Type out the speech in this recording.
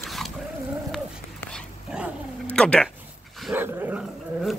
Kom der!